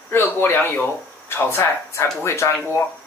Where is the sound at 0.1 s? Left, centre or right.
Left.